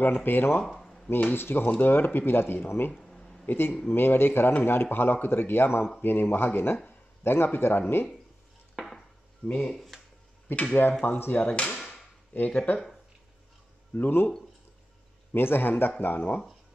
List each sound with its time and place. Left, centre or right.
0.0 s speech: left
0.7 s a sound: centre
1.3 s speech: left
3.1 s a sound: centre
3.4 s a man's voice: left
8.7 s dishes: centre
9.7 s speech: centre
10.5 s speech: left
11.1 s speech: left
11.5 s speech: left
13.9 s speech: left
15.3 s speech: left